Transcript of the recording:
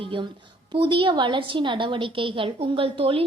புதிய வளர்ச்சி நடவடிக்கைகள் உங்கள் தொழில்.